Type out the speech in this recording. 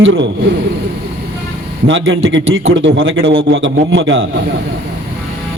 4 ಗಂಟೆಗೆ ಟೀ ಕುಡಿದು ಹೊರಗಡೆ ಹೋಗುವಾಗ ಮೊಮ್ಮಗ.